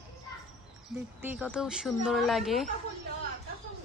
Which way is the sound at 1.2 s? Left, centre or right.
Centre.